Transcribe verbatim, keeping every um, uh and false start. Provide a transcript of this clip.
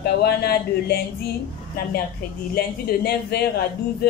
Wana de lundi na mercredi, lundi de neuf heures à douze.